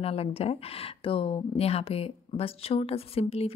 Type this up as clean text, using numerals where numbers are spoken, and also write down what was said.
ना लग जाए। तो यहाँ पे बस छोटा सा सिंपली।